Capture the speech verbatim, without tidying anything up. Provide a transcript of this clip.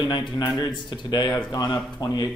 nineteen hundreds to today has gone up twenty-eight.